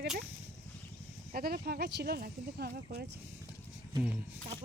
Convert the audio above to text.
এতটা ফাঁকা ছিল না, কিন্তু ফাঁকা করেছে। হুম।